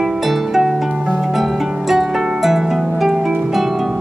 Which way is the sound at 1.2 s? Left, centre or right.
Centre.